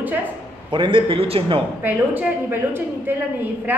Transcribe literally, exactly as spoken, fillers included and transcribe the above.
Por ende, peluches no. Peluches, ni peluches, ni tela, ni disfraz.